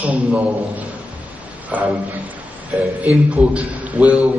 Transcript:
Input will.